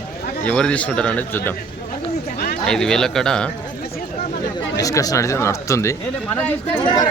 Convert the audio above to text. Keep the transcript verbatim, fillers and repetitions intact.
ఎవరు తీసుకుంటారు అనేది చూద్దాం. ఐదు వేల కాడ డిస్కషన్ అనేది నడుస్తుంది.